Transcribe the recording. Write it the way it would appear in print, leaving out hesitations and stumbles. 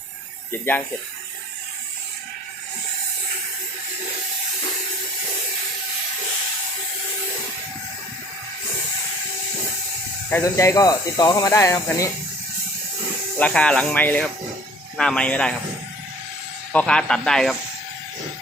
เปลี่ยนยางเสร็จ ใครสนใจก็ติดต่อเข้ามาได้นะครับคันนี้ ราคาหลังไม้เลยครับ หน้าไม้ไม่ได้ครับ พ่อค้าตัดได้ครับ